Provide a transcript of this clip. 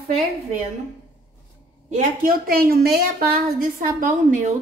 Fervendo. E aqui eu tenho meia barra de sabão neutro.